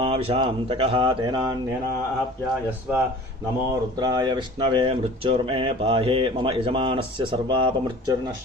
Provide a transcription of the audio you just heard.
विशान्तकः तेनान्येनाप्यायस्व। नमो रुद्राय विष्णवे मृत्युर्मे पाहि मम यजमानस्य सर्वापमृत्युर्नश्।